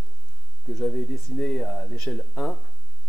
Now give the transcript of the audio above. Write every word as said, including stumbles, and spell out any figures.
que j'avais dessiné à l'échelle un.